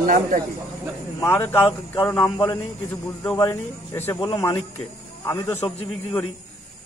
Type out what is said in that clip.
নামটা কি? মার কারো নাম বলেনি, কিছু বুঝতেও পারিনি। এসে বললো মানিককে। আমি তো সবজি বিক্রি করি।